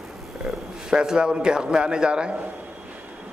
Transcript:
फैसला उनके हक़ में आने जा रहा है।